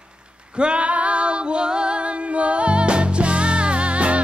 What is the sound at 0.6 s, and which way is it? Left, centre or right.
Female singing, right.